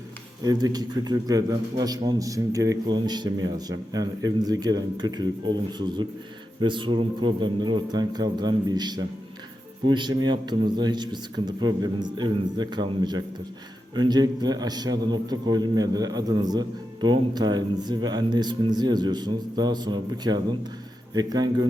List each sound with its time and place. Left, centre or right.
0.4 s a man's voice: centre